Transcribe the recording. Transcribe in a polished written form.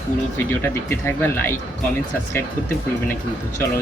পুরো ভিডিওটা দেখতে থাকবে, like comment subscribe করতে ভুলবে না কিন্তু। চলো।